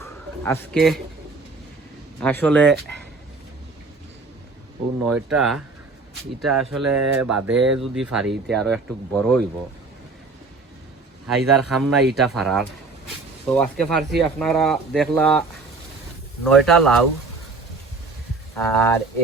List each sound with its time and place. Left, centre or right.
0.0 s a sound: centre
2.2 s speech: centre
5.0 s speech: centre
7.0 s mantra: right
7.4 s speech: centre
11.3 s speech: centre
16.6 s speech: centre
18.5 s speech: centre